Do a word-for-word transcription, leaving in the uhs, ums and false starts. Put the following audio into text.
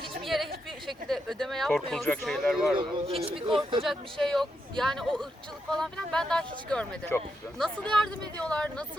Hiçbir yere hiçbir şekilde ödeme yapmıyorsun. Korkulacak şeyler var mı? Hiçbir korkulacak bir şey yok. Yani o ırkçılık falan filan ben daha hiç görmedim. Çok güzel. Nasıl yardım ediyorlar, nasıl